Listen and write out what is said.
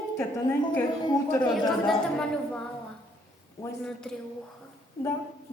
Тоненьке хутро. Я когда-то малювала Ось. внутри уха. Да.